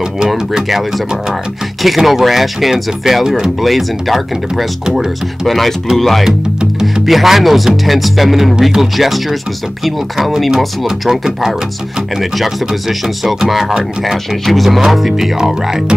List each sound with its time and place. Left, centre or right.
0.3 s speech: centre
13.5 s speech: centre